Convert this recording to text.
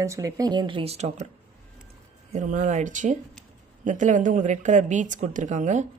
சொல்லியிருப்பேன். ஏன் ரீஸ்டாக்டு, இது ரொம்ப நாள் ஆயிடுச்சு. இந்த இடத்துல வந்து உங்களுக்கு red colour beads கொடுத்துருக்காங்க.